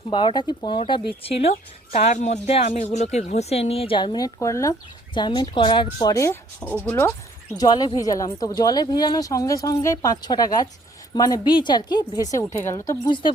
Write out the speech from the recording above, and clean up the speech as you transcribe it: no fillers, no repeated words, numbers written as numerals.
12টা কি 15টা বীজ ছিল, তার মধ্যে আমি ওগুলোকে ঘষে নিয়ে জার্মিনেট করলাম। জার্মিনেট করার পরে ওগুলো জলে ভিজালাম। তো জলে ভেজানোর সঙ্গে সঙ্গে 5-6টা গাছ মানে বীজ আর কি ভেসে উঠে গেল। তো বুঝতে